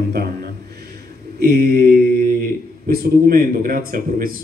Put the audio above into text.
Sant'Anna. E questo documento, grazie al professore